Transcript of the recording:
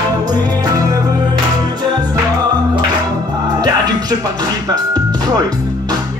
Daddy přepad Sorry.